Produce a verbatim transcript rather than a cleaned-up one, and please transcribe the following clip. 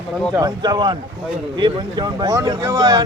પંચાવન, એ પંચાવન ભાઈ.